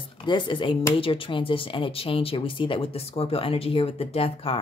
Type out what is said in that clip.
This is a major transition and a change here. We see that with the Scorpio energy here with the Death card.